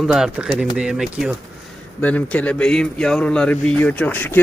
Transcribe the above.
Da artık elimde yemek yiyor. Benim kelebeğim yavruları büyüyor çok şükür.